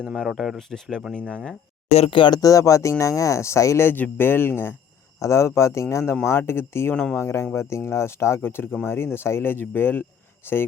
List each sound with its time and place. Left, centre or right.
0.3 s speech: centre
0.7 s speech: centre
2.4 s speech: left
3.8 s speech: left
5.2 s speech: left
6.9 s speech: left
7.2 s speech: left